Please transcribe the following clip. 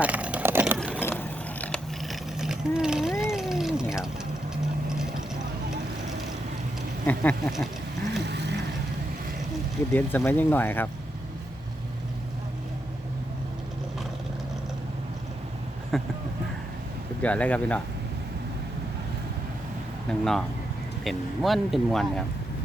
นี่ครับ คือเด่นสมัยยังหน่อยครับ สุดยอดเลยครับพี่น้อง น้องๆเป็นม้วนเป็นมวนครับ